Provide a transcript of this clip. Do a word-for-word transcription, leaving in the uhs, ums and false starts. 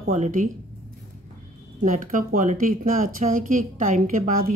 Quality, net का quality इतना अच्छा है कि एक टाइम के बाद।